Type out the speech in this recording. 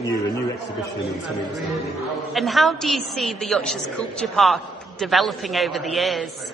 New, a new exhibition and something that's happening. And how do you see the Yorkshire Sculpture Park developing over the years?